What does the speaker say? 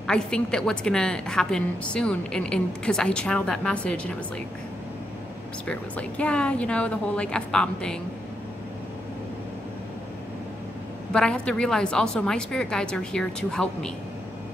I think that what's going to happen soon, and because I channeled that message and it was like, Spirit was like, yeah, you know, the whole like F-bomb thing. But I have to realize also my spirit guides are here to help me.